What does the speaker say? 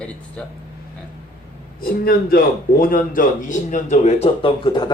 메리트죠. 네. 10년 전, 5년 전, 20년 전 외쳤던 그.